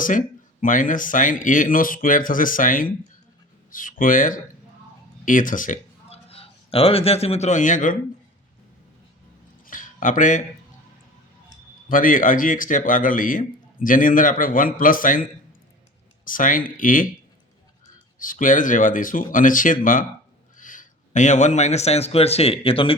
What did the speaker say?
થશે minus sign એનો square થશે, સાઇન સ્ક્વેર એ થશે. હવે વિદ્યાર્થી મિત્રો, અહીંયા આગળ આપણે ફરી હજી એક સ્ટેપ આગળ લઈએ, જેની અંદર આપણે one plus sine a square જ રહેવા દઈશું અને છેદમાં અહીંયા one minus sine square છે એ તો.